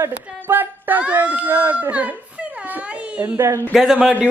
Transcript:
പട്ട side shirt. എന്താ guys, നമ്മളെ?